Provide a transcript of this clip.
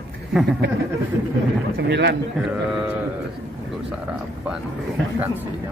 Cemilan. Terus untuk sarapan, untuk makan siang.